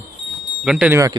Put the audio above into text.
ಗಂಟೆ ನೀವೇ ಹಾಕಿ.